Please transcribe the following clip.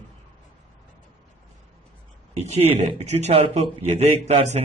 2 ile 3'ü çarpıp 7 eklerseniz.